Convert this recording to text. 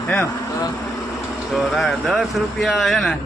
એમ તો 10 રૂપિયા છે ને.